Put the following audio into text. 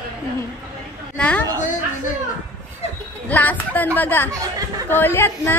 ना लास्टन बघा कोल्यात ना.